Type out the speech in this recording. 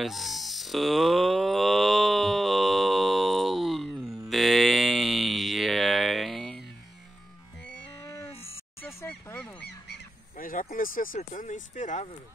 Começou bem já, hein? Acertando. Mas já comecei acertando, nem esperava, velho.